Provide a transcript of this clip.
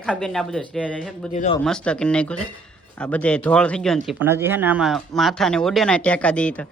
રેખાબેન આ બધું શ્રેય જાય છે. બધું જો મસ્ત કરી નાખ્યું છે. આ બધે ધોળ થઈ ગયો નથી, પણ હજી છે ને આમાં માથાને ઓડે ના ટેકા દે તો.